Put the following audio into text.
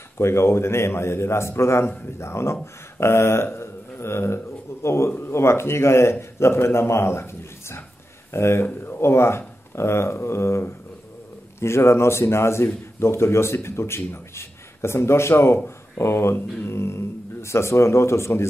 Kojega ovdje nema jer je rasprodan već davno. Ova knjiga je zapravo jedna mala knjižica. Ova knjižara nosi naziv dr. Josip Turčinović. Kad sam došao sa svojom doktorskom